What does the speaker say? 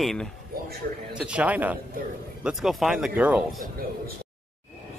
To China. Let's go find the girls.